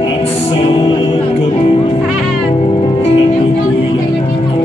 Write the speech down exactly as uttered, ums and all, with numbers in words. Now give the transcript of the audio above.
At sa gabi, napupuyat.